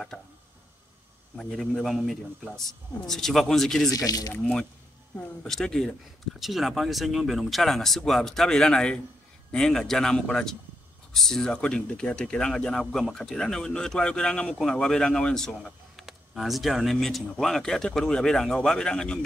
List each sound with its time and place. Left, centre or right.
1.4 s speech: centre
3.9 s speech: left
4.4 s speech: centre